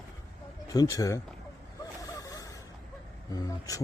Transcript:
전체.